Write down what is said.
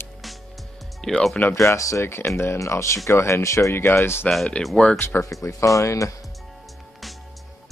You open up Drastic, and then I'll go ahead and show you guys that it works perfectly fine.